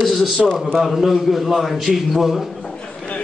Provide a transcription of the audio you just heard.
This is a song about a no-good, lying, cheating woman.